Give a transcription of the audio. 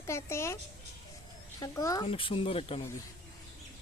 অনেক সুন্দর একটা নদী।